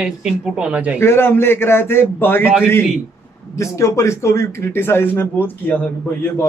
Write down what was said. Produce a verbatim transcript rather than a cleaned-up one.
Input होना चाहिए। फिर हम लेकर आए थे बागी थ्री, बागी थ्री। जिसके ऊपर इसको भी क्रिटिसाइज ने बहुत किया था कि भाई ये।